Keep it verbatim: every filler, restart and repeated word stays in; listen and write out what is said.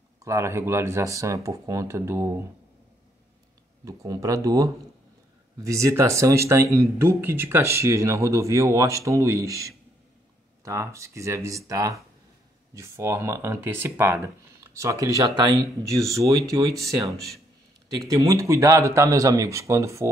Claro, a regularização é por conta do, do comprador. Visitação está em Duque de Caxias, na rodovia Washington Luiz, tá? Se quiser visitar de forma antecipada. Só que ele já está em dezoito mil e oitocentos. Tem que ter muito cuidado, tá, meus amigos, quando for.